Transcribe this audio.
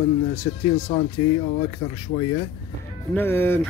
60 سنتي أو أكثر شوية.